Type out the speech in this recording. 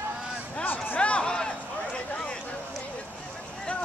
Now!